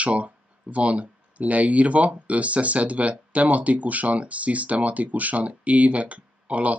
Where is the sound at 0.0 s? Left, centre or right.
Right.